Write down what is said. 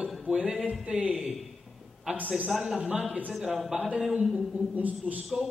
Puedes accesar las máquinas, etcétera. Vas a tener tu scope.